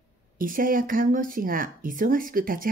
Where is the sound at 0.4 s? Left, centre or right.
Right.